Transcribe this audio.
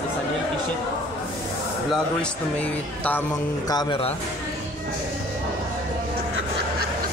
Vloggers na may tamang camera.